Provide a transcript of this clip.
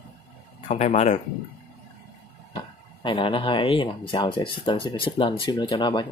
Không thể mở được. Hay là nó hơi ấy nè, mình xào sẽ xích lên xíu nữa cho nó.